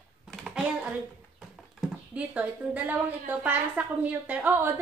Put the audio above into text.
Ayan, dito, itong dalawang ito para sa commuter. Oo,